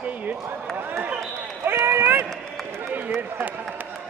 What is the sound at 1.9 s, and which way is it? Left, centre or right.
Run, right.